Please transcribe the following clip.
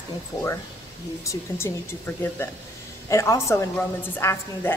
For you to continue to forgive them. And also in Romans is asking that.